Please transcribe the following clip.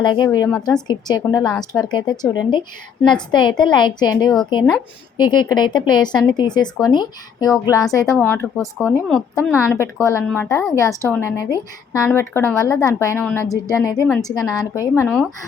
అలాగే వీడియో మాత్రం స్కిప్ చేయకుండా లాస్ట్ వరకు అయితే చూడండి. నచ్చితే అయితే లైక్ చేయండి, ఓకేనా? ఇక ఇక్కడైతే ప్లేట్స్ అన్నీ తీసేసుకొని ఇక ఒక గ్లాస్ అయితే వాటర్ పోసుకొని మొత్తం నానబెట్టుకోవాలన్నమాట. గ్యాస్ స్టవ్ అనేది నానబెట్టుకోవడం వల్ల దానిపైన ఉన్న జిడ్డు అనేది మంచిగా నానిపోయి మనము.